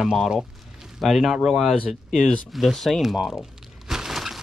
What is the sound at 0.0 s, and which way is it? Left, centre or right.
Speech, centre.